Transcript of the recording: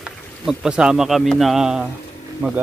Magpasama kami na mag.